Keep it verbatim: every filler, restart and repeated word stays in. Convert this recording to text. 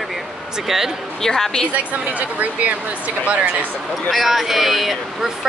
Is it good? You're happy? It's like somebody took a root beer and put a stick of butter in it. I got a refreshing.